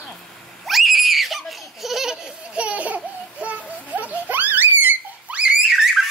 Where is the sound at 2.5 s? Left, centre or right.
Right.